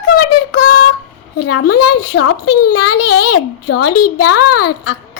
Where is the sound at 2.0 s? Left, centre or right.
Left.